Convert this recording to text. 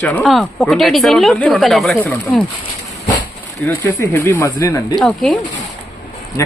ఒకటే డిజైన్ లో two colours. Double XL ఉంటుంది. ఇది వచ్చేసి హెవీ మజ్లిన్ అండి. ఓకే.